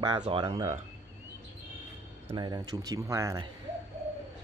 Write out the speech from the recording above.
Ba giò đang nở. Cái này đang chúm chím hoa này.